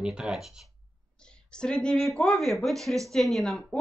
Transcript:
Не тратить. В средневековье быть христианином.